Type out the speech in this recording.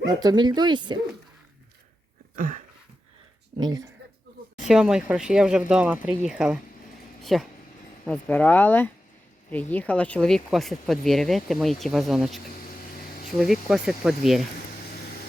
Ну то мільдуйся. Все, мої хороші, я вже вдома приїхала. Все, назбирала, приїхала. Чоловік косить подвір'я. Видите мої ті вазоночки? Чоловік косить подвір'я.